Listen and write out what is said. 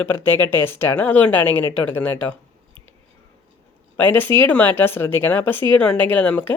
പ്രത്യേക ടേസ്റ്റാണ്. അതുകൊണ്ടാണ് ഇങ്ങനെ ഇട്ട് കൊടുക്കുന്നത് കേട്ടോ. അപ്പോൾ അതിന്റെ സീഡ് മാറ്റാൻ ശ്രദ്ധിക്കണം. അപ്പോൾ സീഡ് ഉണ്ടെങ്കിൽ നമുക്ക്